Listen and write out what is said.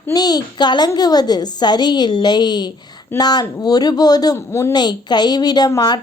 நீ கலங்குவது சரியில்லை. நான் ஒருபோதும் உன்னை கைவிட மாட்டேன்.